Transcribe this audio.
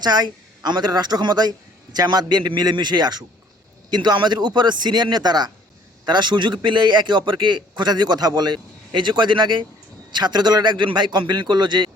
চাই আমাদের রাষ্ট্র ক্ষমতায় জামাত বিএনপি মিলেমিশেই আসুক, কিন্তু আমাদের উপরে সিনিয়র নেতারা তারা সুযোগ পেলেই একে অপরকে খোঁচা দিয়ে কথা বলে। এই যে কয়দিন আগে ছাত্রদলের একজন ভাই কমপ্লেন করলো যে।